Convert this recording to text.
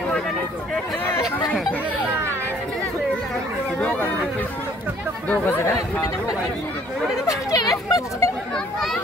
दोघांचं का?